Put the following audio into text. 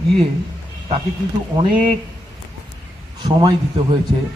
গিয়ে তাকে কিন্তু অনেক সময় দিতে হয়েছে।